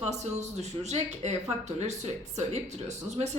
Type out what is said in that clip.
Motivasyonunuzu düşürecek faktörleri sürekli söyleyip duruyorsunuz. Mesela